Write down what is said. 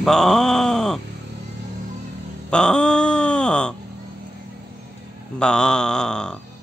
Ba. Ba. Ba.